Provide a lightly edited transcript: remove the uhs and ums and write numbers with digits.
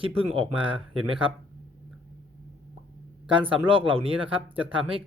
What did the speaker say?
ขี้ผึ้งออกมาเห็นไหมครับ การสำรอกเหล่านี้นะครับจะทำให้